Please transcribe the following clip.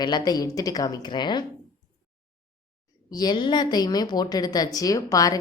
எல்லாத்தையும் எடுத்துகிட்டு காமிக்கிறேன். எல்லாத்தையுமே போட்டு எடுத்தாச்சு. பாருங்க.